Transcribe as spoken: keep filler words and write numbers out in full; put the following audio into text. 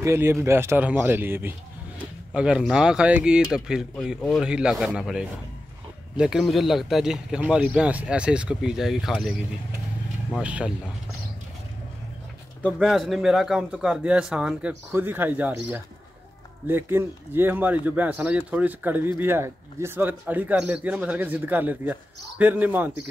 के लिए भी बेस्ट है और हमारे लिए भी। अगर ना खाएगी तो फिर कोई और हीला करना पड़ेगा। लेकिन मुझे लगता है जी कि हमारी भैंस ऐसे इसको पी जाएगी, खा लेगी जी, माशाल्लाह। तो भैंस ने मेरा काम तो कर दिया है आसान के खुद ही खाई जा रही है। लेकिन ये हमारी जो भैंस है ना, ये थोड़ी सी कड़वी भी है। जिस वक्त अड़ी कर लेती है ना, मतलब कि ज़िद कर लेती है, फिर नहीं मानती।